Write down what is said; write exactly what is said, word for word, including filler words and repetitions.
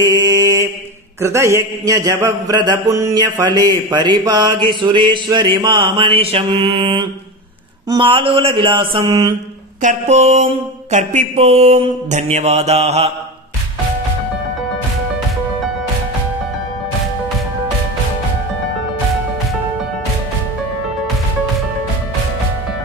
கிருதயஜ்ஞ ஜபவ்ரத புண்ணியஃபலே பரிபாகி சுரேஸ்வரி மாமனிஷம். மாலோல விலாசம் கற்போம் கற்பிப்போம். தன்யவாதாः.